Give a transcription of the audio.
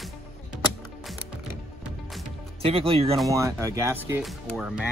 Typically, you're gonna want a gasket or a mat.